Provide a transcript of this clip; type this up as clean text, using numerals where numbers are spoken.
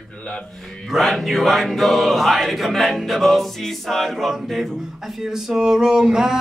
Lovely. Brand new angle, highly commendable, seaside rendezvous. I feel so romantic.